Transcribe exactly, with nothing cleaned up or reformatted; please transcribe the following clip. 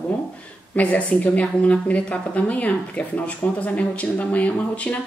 Bom? Mas é assim que eu me arrumo na primeira etapa da manhã, porque afinal de contas a minha rotina da manhã é uma rotina.